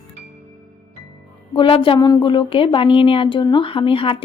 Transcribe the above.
গোলাপ জামুনগুলোকে বানিয়ে নেওয়ার জন্য আমি হাতে।